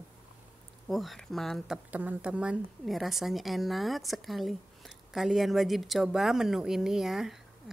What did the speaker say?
Wah, mantap teman-teman. Ini rasanya enak sekali. Kalian wajib coba menu ini ya.